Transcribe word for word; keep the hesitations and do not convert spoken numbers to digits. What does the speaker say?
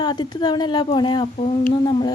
ആദ്യത്തെ തവണയല്ല പോണേ, അപ്പോൾ ഒന്നും നമ്മൾ.